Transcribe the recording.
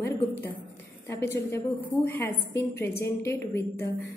Gupta. তারপরে চলে যাব, who has been presented with the